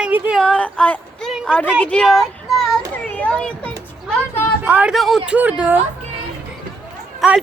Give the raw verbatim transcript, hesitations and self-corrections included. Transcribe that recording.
Gidiyor. Ay- Arda gidiyor. Oturuyor, yukarı çıkıyor. Arda oturdu.